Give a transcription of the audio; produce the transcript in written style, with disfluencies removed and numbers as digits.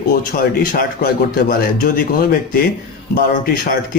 ও 6টি শার্ট ক্রয় করতে পারে। যদি কোনো ব্যক্তি 12টি শার্ট।